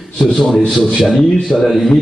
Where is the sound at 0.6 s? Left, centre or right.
Centre.